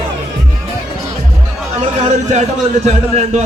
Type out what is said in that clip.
നമ്മൾ കാണുന്ന ചേട്ടൻ വന്നിട്ട് ചേട്ടൻ രണ്ടു.